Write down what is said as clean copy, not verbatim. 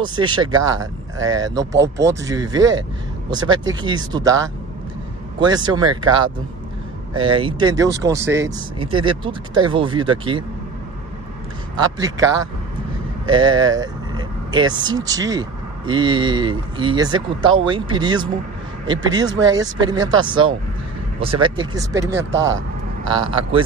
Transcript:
Você chegar ao ponto de viver, você vai ter que estudar, conhecer o mercado, entender os conceitos, entender tudo que está envolvido aqui, aplicar, sentir e executar o empirismo. Empirismo é a experimentação. Você vai ter que experimentar a coisa.